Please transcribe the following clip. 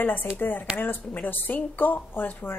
El aceite de argán en los primeros 5 o los primeros